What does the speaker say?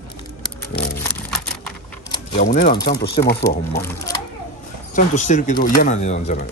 いや、お値段ちゃんとしてますわ、ほんま。ちゃんとしてるけど嫌な値段じゃない。